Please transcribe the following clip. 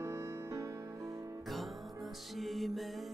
悲しめ。